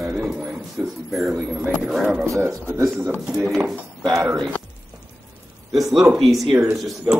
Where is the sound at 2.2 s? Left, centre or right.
Right.